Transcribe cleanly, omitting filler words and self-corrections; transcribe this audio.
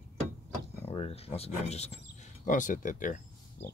We're once again just gonna set that there.